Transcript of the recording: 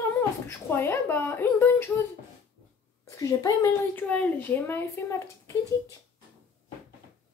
À ce que je croyais, bah une bonne chose. Parce que j'ai pas aimé le rituel, j'ai fait ma petite critique.